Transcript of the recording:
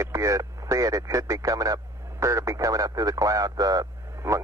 If you see it, it should be coming up, appear to be coming up through the clouds.